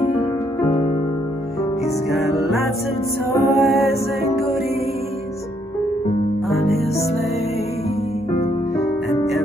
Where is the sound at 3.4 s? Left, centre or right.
Centre.